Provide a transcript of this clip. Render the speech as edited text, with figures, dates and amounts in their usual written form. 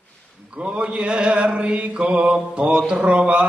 Goierriko potro.